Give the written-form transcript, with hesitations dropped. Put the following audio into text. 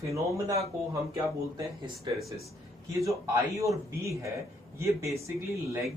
Phenomena को हम क्या बोलते हैं, हिस्टेरेसिस। कि ये जो आई और बी है ये बेसिकली